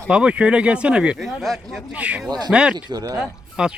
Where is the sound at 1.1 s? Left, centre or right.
Centre.